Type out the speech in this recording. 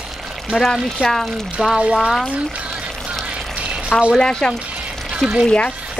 Marami siyang bawang. Wala siyang sibuyas.